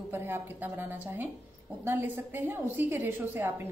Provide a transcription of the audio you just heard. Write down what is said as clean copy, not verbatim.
ऊपर है, आप कितना बनाना चाहें उतना ले सकते हैं, उसी के रेशो से आप।